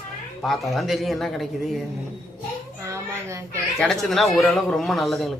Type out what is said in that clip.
பார்த்தா தான் தெரியும் என்ன கிடைக்குது ஏதுன்னு. ஆமாங்க. கிடைச்சதுன்னா ஓரளவுக்கு ரொம்ப நல்லது எங்களுக்கு.